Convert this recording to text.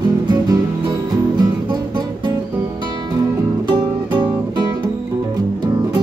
(no speech)